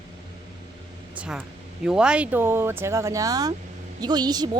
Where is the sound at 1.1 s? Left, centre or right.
Centre.